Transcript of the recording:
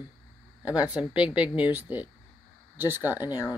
About some big, big news that just got announced.